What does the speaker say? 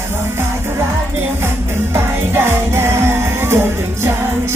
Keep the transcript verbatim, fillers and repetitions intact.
มองตาก็รักเนี่ยมันเป็นไปได้ไง คนอย่างฉัน